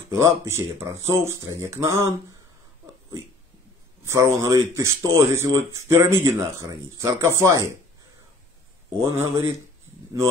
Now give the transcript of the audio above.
Махпела, в пещере праотцов, в стране Кнаан. Фараон говорит, ты что, здесь его в пирамиде надо хоронить, в саркофаге. Он говорит, ну.